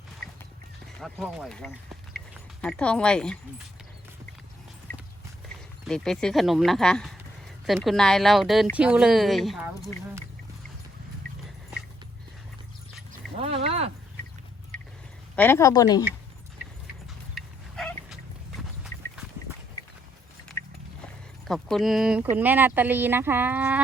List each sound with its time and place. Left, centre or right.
0.9 s speech: centre
4.9 s horse: centre
5.8 s speech: centre
13.3 s a sound: centre
14.7 s a sound: centre
15.4 s speech: centre
17.3 s dog: centre
20.6 s a sound: centre
22.4 s speech: centre